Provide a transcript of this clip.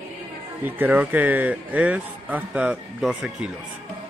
Y creo que es hasta 12 kilos.